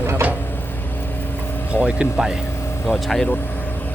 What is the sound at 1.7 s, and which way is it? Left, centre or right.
Speech, centre.